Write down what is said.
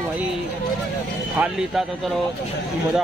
भाई खाली था तो चलो मजा।